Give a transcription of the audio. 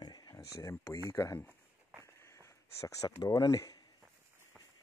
Hei a zempui kan han sak sak dawn a ni.